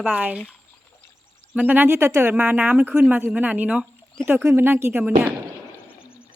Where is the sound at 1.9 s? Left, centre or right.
Right.